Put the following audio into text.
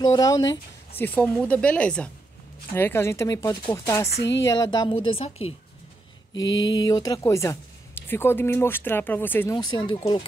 Floral, né? Se for muda, beleza. É que a gente também pode cortar assim e ela dá mudas aqui. E outra coisa, ficou de me mostrar pra vocês, não sei onde eu coloquei.